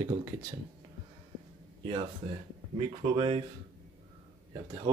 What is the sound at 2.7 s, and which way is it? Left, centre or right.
Speech, right.